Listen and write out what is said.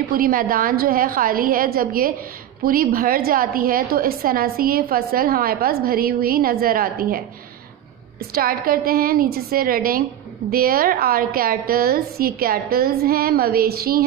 पूरी मैदान जो है खाली है। जब ये पूरी भर जाती है तो इस तरह से ये फसल हमारे पास भरी हुई नज़र आती है। स्टार्ट करते हैं नीचे से reading. There are cattles, ये कैटल्स हैं, मवेशी।